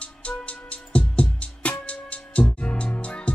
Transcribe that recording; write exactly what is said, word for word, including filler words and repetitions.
(no speech)